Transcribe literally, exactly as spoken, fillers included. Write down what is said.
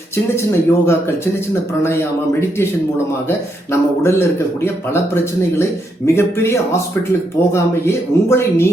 சின்ன சின்ன யோகாக்கள், சின்ன சின்ன பிராணாயாமா, மெடிடேஷன் மூலமாக நம்ம உடல்ல இருக்கக்கூடிய பல பிரச்சனைகளை மிகப்பெரிய ஹாஸ்பிட்டலுக்கு போகாமையே உங்களை நீ.